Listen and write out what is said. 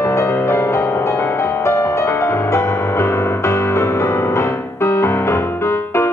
(no speech)